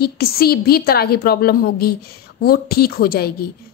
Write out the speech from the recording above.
किसी भी तरह की प्रॉब्लम होगी वो ठीक हो जाएगी।